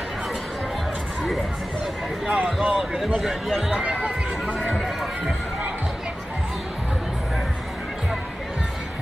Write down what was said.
No, tenemos que venir a ver.